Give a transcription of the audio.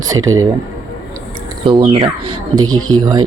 Set হয়ে যাবে। তো বন্ধুরা দেখি কি হয়।